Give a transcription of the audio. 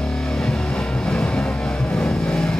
(no speech)